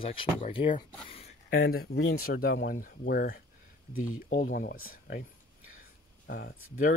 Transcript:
Actually right here, and reinsert that one where the old one was, right? It's very